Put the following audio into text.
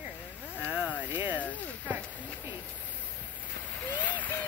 Oh, it is. Ooh, kind of creepy.